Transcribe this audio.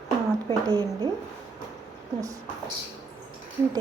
మూత పెట్టేయండి.